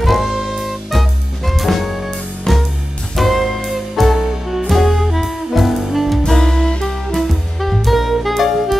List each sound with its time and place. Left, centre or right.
0.0 s music: centre
3.2 s music: centre
6.4 s music: centre
7.2 s music: centre